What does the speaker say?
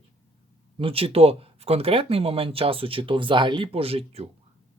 Ну, чи то в конкретний момент часу, чи то взагалі по життю.